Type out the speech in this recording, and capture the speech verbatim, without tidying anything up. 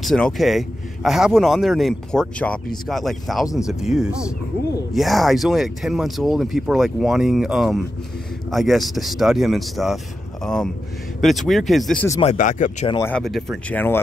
Okay. I have one on there named Pork Chop. He's got like thousands of views. Oh, cool. Yeah, he's only like ten months old and people are like wanting, um, I guess, to stud him and stuff. Um, but it's weird because this is my backup channel. I have a different channel. I